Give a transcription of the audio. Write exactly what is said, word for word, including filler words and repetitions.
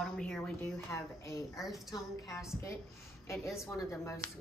Bottom here we do have a earth tone casket. It is one of the most